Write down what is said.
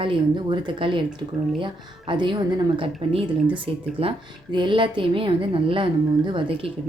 வந்து ஒரு தக்காளி எடுத்துருக்குறோம் இல்லையா, அதையும் வந்து நம்ம கட் பண்ணி இதில் வந்து சேர்த்துக்கலாம். இது எல்லாத்தையுமே வந்து நல்லா நம்ம வந்து வதக்கிக்கணும்.